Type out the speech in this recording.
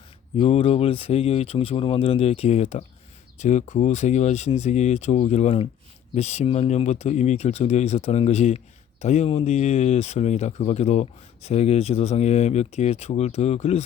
유럽을 세계의 중심으로 만드는 데 기여했다. 즉 구세계와 신세계의 조우 결과는 몇십만 년부터 이미 결정되어 있었다는 것이 다이아몬드의 설명이다. 그 밖에도 세계 지도상에 몇 개의 축을 더 그릴 수